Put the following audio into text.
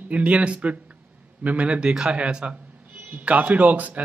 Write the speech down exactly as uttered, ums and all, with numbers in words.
Indian Spitz में मैंने देखा है ऐसा, काफ़ी डॉग्स।